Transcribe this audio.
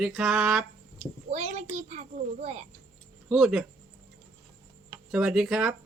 ดีครับ โอ้ยเมื่อกี้ผักหนูด้วยอ่ะ พูดดิ สวัสดีครับ